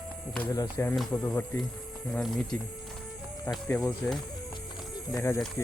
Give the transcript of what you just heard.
উপজেলার চেয়ারম্যান পদপ্রার্থী ওনার মিটিং থাকতে বলছে, দেখা যাক কি।